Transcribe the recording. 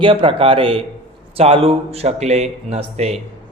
प्रकारे चालू शकले नसते.